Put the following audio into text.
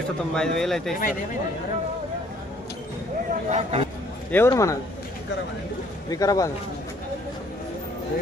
95,000 అయితే ఇస్తారు. ఏ ఊరు మన? వికారాబాద్.